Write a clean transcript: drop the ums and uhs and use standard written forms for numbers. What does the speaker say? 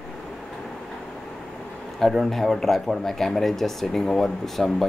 I don't have a tripod, my camera is just sitting over some bunch.